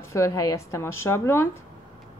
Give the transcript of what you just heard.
Fölhelyeztem a sablont.